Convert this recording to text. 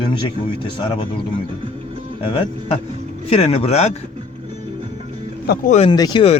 Dönecek o vites, araba durdu muydu? Evet. Heh. Freni bırak. Bak o öndeki.